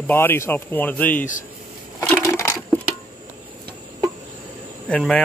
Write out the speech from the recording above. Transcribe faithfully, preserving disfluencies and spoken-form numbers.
Bodies off of one of these and mount.